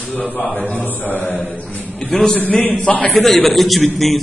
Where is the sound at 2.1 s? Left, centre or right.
Centre.